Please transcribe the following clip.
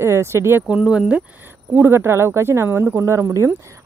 ஸ்டெடியாக கொண்டு வந்து கூடு கட்டுற அளவுக்காச்சும் நம்ம வந்து கொண்டு வர முடியும்.